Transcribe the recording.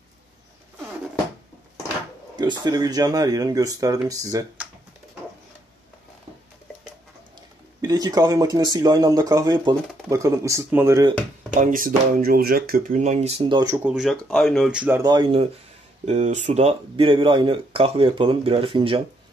Gösterebileceğim her yerini gösterdim size. Bir de iki kahve makinesiyle aynı anda kahve yapalım. Bakalım ısıtmaları hangisi daha önce olacak, köpüğün hangisinin daha çok olacak. Aynı ölçülerde, aynı suda birebir aynı kahve yapalım, birer fincan.